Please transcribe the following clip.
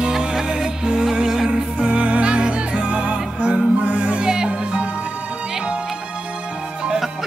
Perfetta per me.